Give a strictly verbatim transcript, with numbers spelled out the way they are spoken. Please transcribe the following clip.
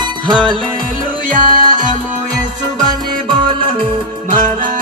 Hallelujah Amo येसु बने बोलहु मारा।